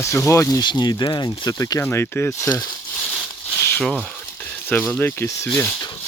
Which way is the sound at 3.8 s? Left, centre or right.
Centre.